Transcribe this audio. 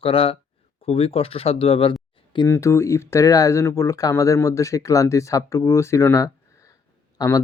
করা খুবই কষ্টসাধ্য ব্যাপার। কিন্তু ইফতারের আয়োজন উপলক্ষে আমাদের মধ্যে সেই ক্লান্তির ছাপটুকুও ছিল না। আমাদের।